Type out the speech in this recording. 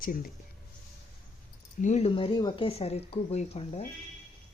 వచ్చింది. నీళ్లు మరీ ఒకేసారి ఎక్కువ పోయకుండా.